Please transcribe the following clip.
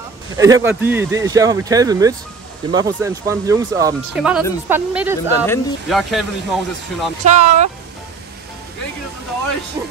Ich hab grad die Idee, ich gehe einfach mit Kelvin mit. Wir machen uns einen entspannten Jungsabend. Wir machen uns einen entspannten Mädelsabend. Nimm dein Handy. Ja, Kelvin und ich machen uns jetzt einen schönen Abend. Ciao. Regelt es unter euch.